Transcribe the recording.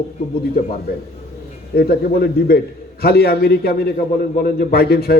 বক্তব্য দিতে পারবেন। এটাকে বলে ডিবেট। খালি আমেরিকা আমেরিকা বলেন, বলেন যে বাইডেন সাহেব।